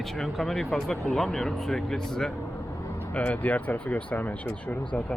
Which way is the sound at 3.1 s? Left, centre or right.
Left.